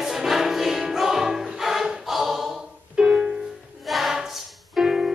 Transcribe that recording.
Nightly wrong and all that.